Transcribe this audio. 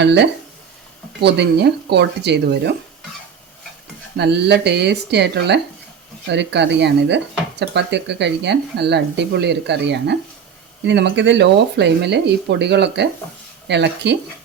നല്ല പൊതിഞ്ഞ് കോട്ട് ചെയ്ത് വരും. നല്ല ടേസ്റ്റി ആയിട്ടുള്ള ഒരു കറിയാണിത്. ചപ്പാത്തിയൊക്കെ കഴിക്കാൻ നല്ല അടിപൊളി ഒരു കറിയാണ്. ഇനി നമുക്കിത് ലോ ഫ്ലെയിമിൽ ഈ പൊടികളൊക്കെ ഇളക്കി.